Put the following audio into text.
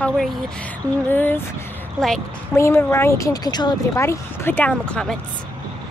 Where you move, like when you move around, you can control it with your body. Put down in the comments.